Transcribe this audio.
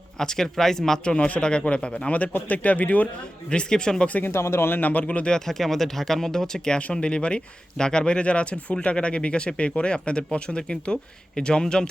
আজকের প্রাইস মাত্র 900 টাকা করে পাবেন। আমাদের প্রত্যেকটা ভিডিওর ডিসক্রিপশন বক্সে কিন্তু আমাদের অনলাইন নাম্বারগুলো দেওয়া থাকে। আমাদের ঢাকার মধ্যে হচ্ছে cash on delivery, ঢাকার বাইরে যারা আছেন ফুল টাকার আগে বিকাশে পে করে আপনাদের পছন্দের কিন্তু এই জমজম।